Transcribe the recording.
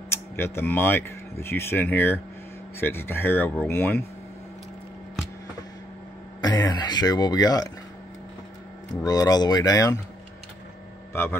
Got the mic that you sent here, set just a hair over 1. And show you what we got. Roll it all the way down. 500.